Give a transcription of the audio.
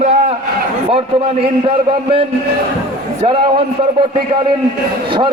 বর্তমান inter government যারা অন্তর্বর্তীকালীন।